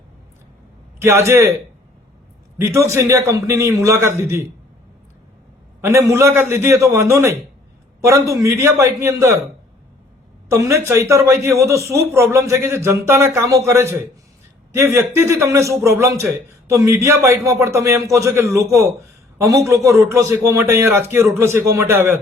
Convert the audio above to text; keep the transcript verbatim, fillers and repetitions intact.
કે આજે detox India કંપનીની મુલાકાત લીધી અને મુલાકાત લીધી એ તો વાંધો નહીં, પરંતુ મીડિયા બાઇટની અંદર તમને ચૈતરભાઈથી એવો તો શું પ્રોબ્લેમ છે કે જે જનતાના કામો કરે છે તે વ્યક્તિથી તમને શું પ્રોબ્લેમ છે? તો મીડિયા બાઇટમાં પણ તમે એમ કહો છો કે લોકો, અમુક લોકો રોટલો શેકવા માટે અહીંયા રાજકીય રોટલો શેકવા માટે આવ્યા.